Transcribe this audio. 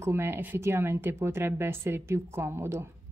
Come effettivamente potrebbe essere più comodo.